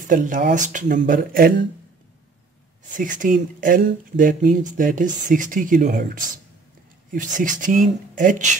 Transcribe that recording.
The last number L, 16L, that means that is 60 kilohertz. If 16H,